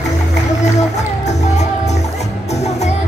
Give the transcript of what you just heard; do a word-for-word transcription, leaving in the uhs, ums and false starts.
Aunque no puedo más, prometo.